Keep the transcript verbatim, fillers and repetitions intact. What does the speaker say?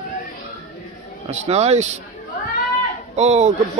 That's nice. Oh, good.